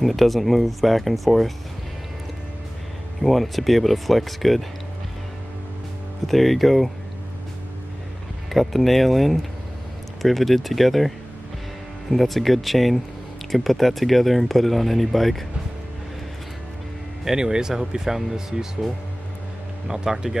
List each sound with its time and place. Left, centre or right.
0.0 s speech: centre
3.2 s speech: centre
6.2 s speech: centre
8.5 s speech: centre
17.2 s speech: centre
19.9 s speech: centre